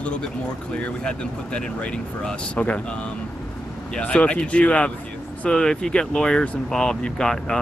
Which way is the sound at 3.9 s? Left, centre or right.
Centre.